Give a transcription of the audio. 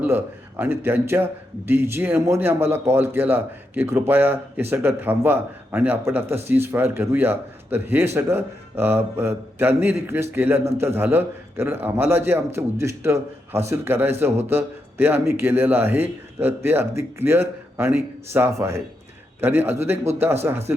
आणि त्यांच्या DGMOने आम्हाला कॉल केला की कृपया हे सगळं थांबवा आणि आपण आता सीज फायर करूया. तर हे सगळं त्यांनी रिक्वेस्ट केल्यानंतर झालं, कारण आम्हाला जे आमचं उद्दिष्ट हासिल करायचं होतं ते आम्ही केलेलं आहे. तर ते अगदी क्लिअर आणि साफ आहे. त्यांनी अजून एक मुद्दा असा हासिल.